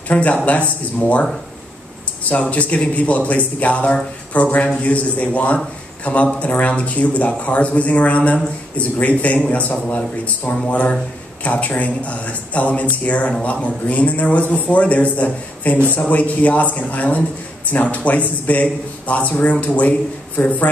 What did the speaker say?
Turns out less is more. So just giving people a place to gather, program, use as they want, come up and around the cube without cars whizzing around them is a great thing. We also have a lot of great stormwater capturing elements here and a lot more green than there was before. There's the famous subway kiosk and island. It's now twice as big, lots of room to wait for your friends.